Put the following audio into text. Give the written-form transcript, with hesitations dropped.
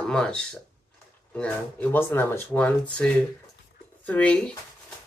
Much. No, it wasn't that much. 1, 2, 3.